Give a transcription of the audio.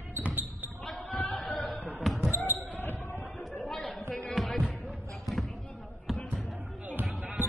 好人性啊！